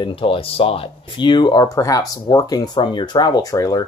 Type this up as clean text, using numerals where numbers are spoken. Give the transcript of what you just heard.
Until I saw it. If you are perhaps working from your travel trailer,